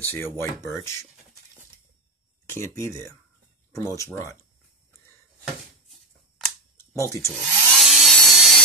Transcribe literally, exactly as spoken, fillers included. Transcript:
See a white birch. Can't be there. Promotes rot. Multi-tool.